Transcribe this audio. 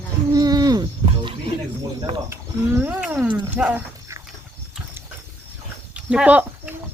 Ni po.